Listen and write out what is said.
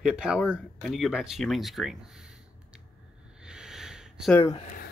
Hit power and you go back to your main screen. So